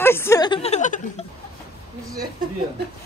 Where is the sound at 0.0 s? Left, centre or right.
Centre.